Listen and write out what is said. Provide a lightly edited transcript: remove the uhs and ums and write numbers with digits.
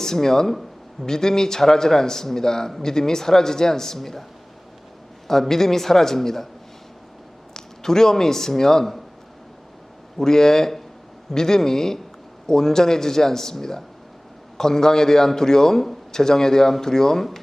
있으면 믿음이 자라지 않습니다. 믿음이 사라지지 않습니다. 믿음이 사라집니다. 두려움이 있으면 우리의 믿음이 온전해지지 않습니다. 건강에 대한 두려움, 재정에 대한 두려움,